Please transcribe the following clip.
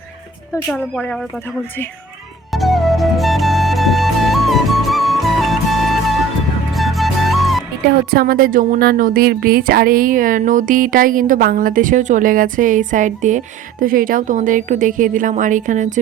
তো চলো পরে আবার কথা বলছি। এটা হচ্ছে আমাদের যমুনা নদীর ব্রিজ, আর এই নদীটাই কিন্তু বাংলাদেশেও চলে গেছে এই সাইড দিয়ে, তো সেইটাও তোমাদের একটু দেখিয়ে দিলাম। আর এখানে হচ্ছে